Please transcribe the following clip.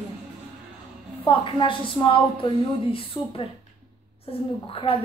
Fuck, našli smo auto, ljudi, super. Sad smo ga ukrademo.